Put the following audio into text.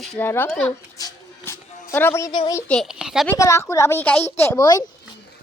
Saudara aku. Korang pergi tengok itik. Tapi kalau aku nak pergi kat itik pun.